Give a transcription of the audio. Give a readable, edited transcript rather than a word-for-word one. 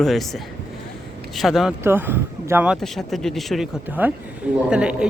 হয়েছে। সাধারণত জামাতের সাথে যদি শরিক হতে হয় তাহলে এই।